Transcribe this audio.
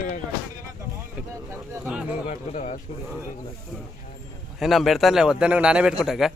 నేను పెడతానులే, వద్దని నానే పెట్టుకుంటాగా.